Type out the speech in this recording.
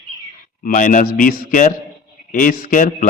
Minus b square a square plus.